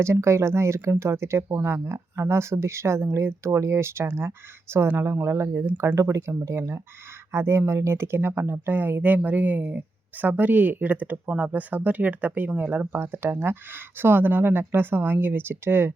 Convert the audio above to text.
சஜன் கையில் தான் இருக்குன்னு துரத்திட்டே போனாங்க. ஆனால் சுபிக்ஷா அதுங்களே தோழியே வச்சிட்டாங்க. ஸோ அதனால் அவங்களால அது எதுவும் கண்டுபிடிக்க முடியலை. அதே மாதிரி நேற்றுக்கு என்ன பண்ணாப்புல, இதே மாதிரி சபரி எடுத்துகிட்டு போனாப்புல. சபரி எடுத்தப்போ இவங்க எல்லோரும் பார்த்துட்டாங்க. ஸோ அதனால் நெக்லஸை வாங்கி வச்சுட்டு.